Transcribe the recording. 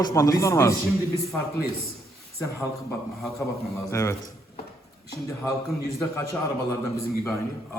Boş mandırı normal. Şimdi biz farklıyız. Sen halka bakman lazım. Evet. Şimdi halkın yüzde kaçı arabalardan bizim gibi aynı?